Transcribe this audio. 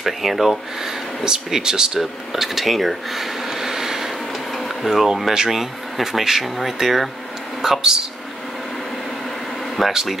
A handle. It's really just a container. Little measuring information right there. Cups. Maxli